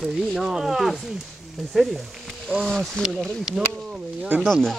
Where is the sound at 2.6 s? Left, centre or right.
Centre.